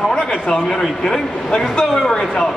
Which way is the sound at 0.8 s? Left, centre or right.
Centre.